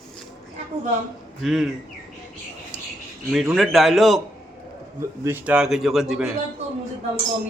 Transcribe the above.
এত দাম। মিঠুনের ডায়লগ, 20 টাকা কেজি ওকে দিবে। এবার তরমুজের দাম কমই।